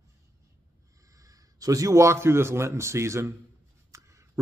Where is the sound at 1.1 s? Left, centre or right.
Right.